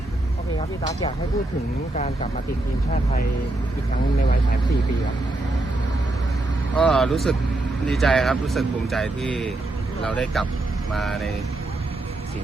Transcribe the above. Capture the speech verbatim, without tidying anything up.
โอเคครับพี่ตั๊กอยากให้พูดถึงการกลับมาติดทีมชาติไทยอีกครั้งในวัย สามสิบสี่ ปีครับ ก็รู้สึกดีใจครับ รู้สึกภูมิใจที่เราได้กลับมาใน